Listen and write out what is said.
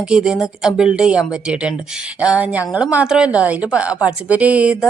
ഇതിൽ നിന്ന് ബിൽഡ് ചെയ്യാൻ പറ്റിയിട്ടുണ്ട്. ഞങ്ങൾ മാത്രമല്ല, അതിൽ പാർട്ടിസിപ്പേറ്റ് ചെയ്ത.